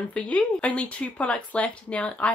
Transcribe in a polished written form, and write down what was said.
For you. Only two products left now. I